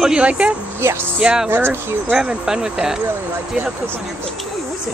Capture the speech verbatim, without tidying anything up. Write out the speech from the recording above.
Oh, do you like that? Yes. Yeah, we're cute. We're having fun with that. I really like that. Do you have poop on your foot too?